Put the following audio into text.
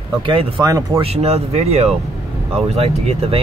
Okay, the final portion of the video. I always like to get the van.